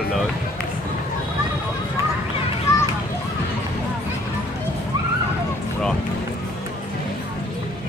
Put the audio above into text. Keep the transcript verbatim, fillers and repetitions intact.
Lớn. Rồi.